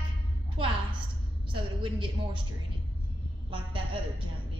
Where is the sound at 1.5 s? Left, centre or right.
Right.